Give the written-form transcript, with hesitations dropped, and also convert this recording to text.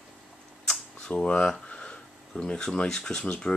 So gonna make some nice Christmas brew.